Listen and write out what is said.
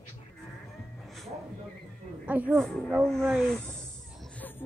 I hope nobody.